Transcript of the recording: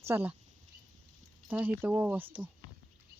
चला. आता इथं ओवासतो.